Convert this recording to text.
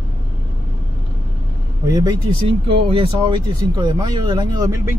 Hoy es 25, hoy es sábado 25 de mayo del año 2020.